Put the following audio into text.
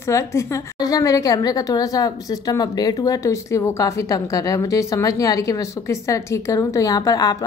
वक्त। आज ना मेरे कैमरे का थोड़ा सा सिस्टम अपडेट हुआ है तो इसलिए वो काफ़ी तंग कर रहा है, मुझे समझ नहीं आ रही कि मैं इसको किस तरह ठीक करूँ। तो यहाँ पर आप।